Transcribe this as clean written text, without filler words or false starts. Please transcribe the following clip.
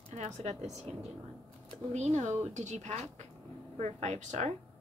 And I also got this Hyunjin one. Lino Digipack for a 5-star.